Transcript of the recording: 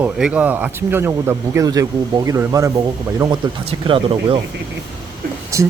애가 아침 저녁으로 다 무게도 재고 먹이를 얼마나 먹었고 막 이런 것들 다 체크를 하더라고요.